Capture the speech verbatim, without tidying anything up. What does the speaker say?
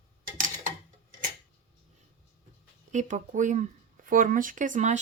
І пакуємо формочки, змащуємо.